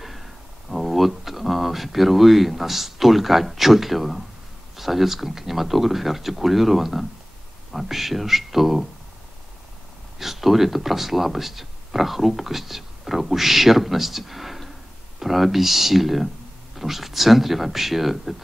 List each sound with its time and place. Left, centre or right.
0.0 s a sound: centre
4.7 s speech: centre
10.1 s speech: centre